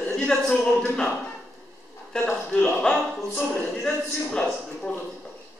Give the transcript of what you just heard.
الحديدات تصوبهم تما، تاخذ العبار وتصوب الحديدات sur place بال prototype.